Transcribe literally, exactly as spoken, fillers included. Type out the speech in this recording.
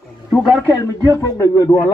Chu gar kel mi je fok de yue do.